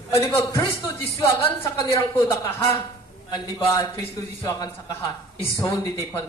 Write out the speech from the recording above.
Indiba Kristo Jisu aganchakanirangko dakaha. Indiba Kristo Jisu aganchakaha. Isolni Depante.